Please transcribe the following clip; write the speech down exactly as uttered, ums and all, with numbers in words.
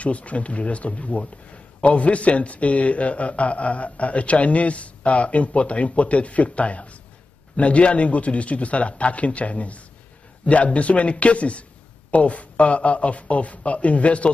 Show strength to the rest of the world. Of recent, a, a, a, a, a Chinese uh, importer imported fake tires. Nigeria didn't go to the street to start attacking Chinese. There have been so many cases of, uh, uh, of, of uh, investors.